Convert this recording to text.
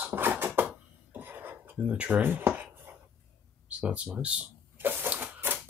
In the tray, so that's nice.